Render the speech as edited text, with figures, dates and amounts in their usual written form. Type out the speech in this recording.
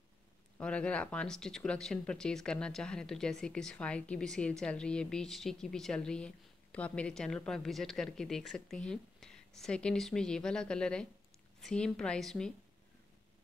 और अगर आप unstitch collection purchase करना चाह रहे हैं तो जैसे कि सफ़ायर की भी सेल चल रही है, बीच ट्री की भी चल रही है, तो आप मेरे चैनल पर विज़िट करके देख सकते हैं। सेकंड इसमें ये वाला कलर है, सेम प्राइस में।